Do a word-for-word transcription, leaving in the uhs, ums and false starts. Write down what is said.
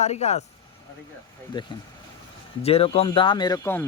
আরি কাজ দেখেন, যেরকম দাম এরকম।